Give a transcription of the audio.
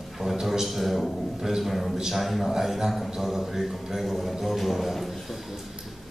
Pored toga što je u predizbornim obećanjima, a i nakon toga prilikom pregovora, dogovora,